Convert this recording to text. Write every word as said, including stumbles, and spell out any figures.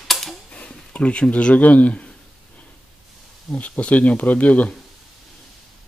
Включим зажигание. С последнего пробега.